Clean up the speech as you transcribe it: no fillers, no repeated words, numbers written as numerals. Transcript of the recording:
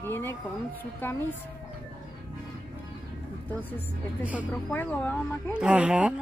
Viene con su camisa. Entonces, este es otro juego, ¿verdad, mamá Gela? Ajá.